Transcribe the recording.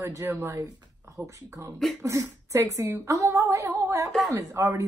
Gym, like, I hope she comes. Text you, I'm on my way, I promise. Already.